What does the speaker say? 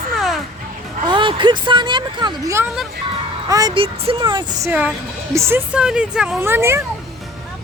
Mı? Aa, 40 saniye mi kaldı? Rüyalar. Ay bitti maç ya. Bir şey söyleyeceğim. Onlar niye?